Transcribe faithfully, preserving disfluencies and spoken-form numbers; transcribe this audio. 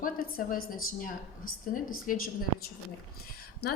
Це визначення густини досліджуваної речовини. У нас